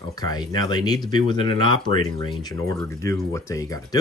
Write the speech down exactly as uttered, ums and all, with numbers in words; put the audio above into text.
Okay, now they need to be within an operating range in order to do what they gotta do.